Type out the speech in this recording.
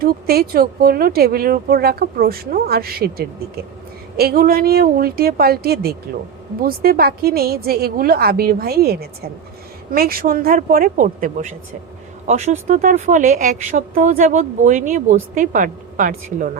ঢুকতেই চোখ পড়ল টেবিলের উপর রাখা প্রশ্ন আর শিটের দিকে। এগুলো নিয়ে উল্টিয়ে পাল্টিয়ে দেখল। বুঝতে বাকি নেই যে এগুলো আবির ভাই এনেছেন। মেঘ সন্ধ্যার পরে পড়তে বসেছে। অসুস্থতার ফলে এক সপ্তাহ যাবৎ বই নিয়ে বসতেই পারছিল না।